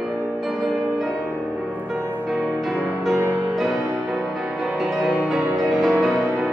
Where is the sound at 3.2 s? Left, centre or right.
Right.